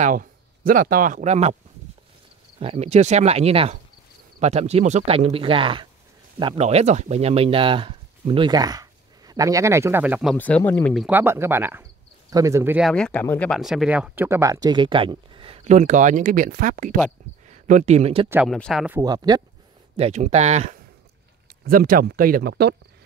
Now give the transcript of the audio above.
Rất là to cũng đã mọc. Đấy, mình chưa xem lại như nào. Và thậm chí một số cành bị gà đạp đổ hết rồi, bởi nhà mình là mình nuôi gà. Đáng nhẽ cái này chúng ta phải lọc mầm sớm hơn nhưng mình quá bận các bạn ạ. Thôi mình dừng video nhé. Cảm ơn các bạn xem video. Chúc các bạn chơi cây cảnh luôn có những cái biện pháp kỹ thuật, luôn tìm những chất trồng làm sao nó phù hợp nhất để chúng ta giâm trồng cây được mọc tốt.